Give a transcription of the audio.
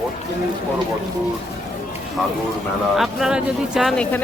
বছরের পর বছর সাগর মেলা। আপনারা যদি চান এখানে।